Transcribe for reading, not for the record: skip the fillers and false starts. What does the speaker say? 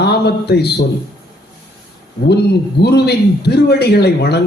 நாமத்தை சொல், உன் குருவின் திருவடிகளை வணங்க.